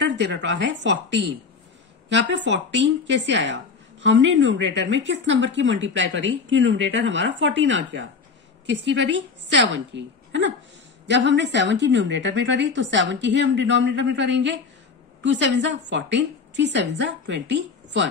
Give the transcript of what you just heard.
दे रखा है 14। यहाँ पे 14 कैसे आया? हमने न्यूमरेटर में किस नंबर की मल्टीप्लाई करी कि न्यूमरेटर हमारा 14 आ गया? किसकी करी? 7 की, है ना। जब हमने 7 की न्यूमरेटर में करी तो 7 की ही हम डिनोमिनेटर में करेंगे। 2 7 14, 3 7 21।